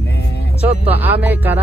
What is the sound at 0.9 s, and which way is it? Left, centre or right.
Music, centre.